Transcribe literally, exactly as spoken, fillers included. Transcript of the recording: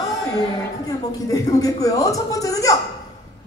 예, 크게 한번 기대해 보겠고요. 첫 번째는요.